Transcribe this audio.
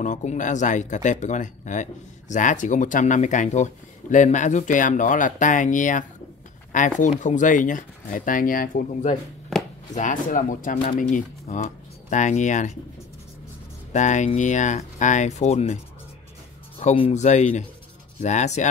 Nó cũng đã dài cả tệp rồi các bạn này. Đấy, giá chỉ có 150 cành thôi. Lên mã giúp cho em đó là tai nghe iPhone không dây nhá. Đấy, tai nghe iPhone không dây. Giá sẽ là 150.000. Đó, tai nghe này. Tai nghe iPhone này, không dây này. Giá sẽ